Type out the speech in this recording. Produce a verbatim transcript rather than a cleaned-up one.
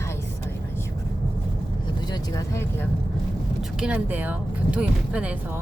다 있어, 이런 식으로. 그래서 뉴저지가 살기가 좋긴 한데요. 교통이 불편해서.